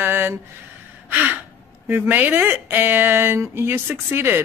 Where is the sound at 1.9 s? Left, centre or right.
Right.